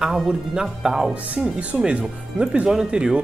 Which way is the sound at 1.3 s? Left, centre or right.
Right.